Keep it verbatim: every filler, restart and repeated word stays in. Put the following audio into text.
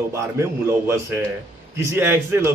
कारोबार में मुलव्वस है। किसी ऐसे लोग।